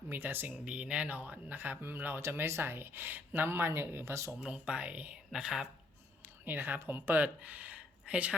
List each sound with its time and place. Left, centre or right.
0.1 s speech: right
0.6 s speech: centre; by 4.3 s right
4.4 s speech: centre
5.3 s speech: centre
6.2 s speech: right